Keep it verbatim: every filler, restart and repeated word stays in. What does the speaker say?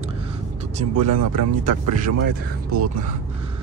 Тут тем более она прям не так прижимает плотно.